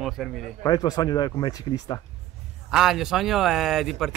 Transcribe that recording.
Fermi lì. Qual è il tuo sogno come ciclista? Ah, il mio sogno è di partire.